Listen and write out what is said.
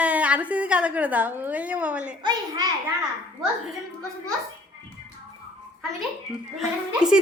আরুষি দিদিকে আদর করে দাও। ওই বাবালে। ওই হ্যাঁ, দাঁড়া, বস, দুজন বস বস। আমি রে, দুজন আমি রে। কিসি।